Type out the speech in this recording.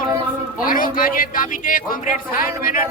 আরও কাজের দাবিতে কমরেড সায়ন ব্যানার্জি।